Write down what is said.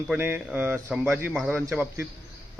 पणे संभाजी महाराजांच्या बाबतीत.